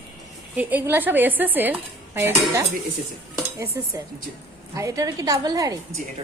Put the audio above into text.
এগুলা সব এসএস এর ভাইয়া? যেটা এসএস এর। এসএস এর। জি। আর এটারও কি ডাবল হাড়ি? জি, এটা।